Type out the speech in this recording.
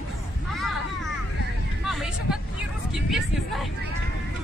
Мама, еще какие русские песни знаешь?